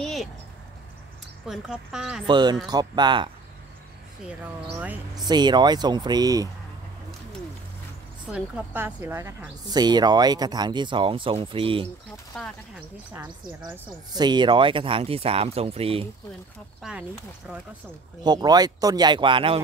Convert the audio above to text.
เฟิร์นครอปป้านะคะ เฟิร์นคอปบ้า 400 400ส่งฟรี เฟิร์นครอปป้า400กระถางที่ 400กระถางที่2ส่งฟรี เฟิร์นครอปป้ากระถางที่3 400ส่งฟรี 400กระถางที่3ส่งฟรี เฟิร์นครอปป้านี้600ก็ส่งฟรี 600ต้นใหญ่กว่านะ